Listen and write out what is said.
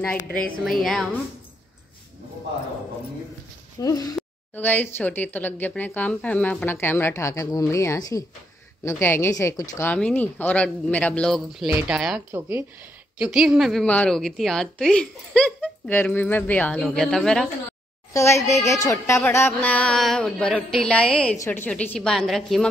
Night dress में ही है हम। तो गाइस छोटी तो लग गई अपने काम पे, मैं अपना कैमरा उठा के घूम रही यहाँ सी। नो कहेंगे इसे कुछ काम ही नहीं। और मेरा ब्लॉग लेट आया क्योंकि मैं बीमार हो गई थी आज तो ही। गर्मी में बेहाल हो गया था मेरा। तो गाइस देखे छोटा बड़ा अपना रोटी लाए, छोटी छोटी सी बांध रखी।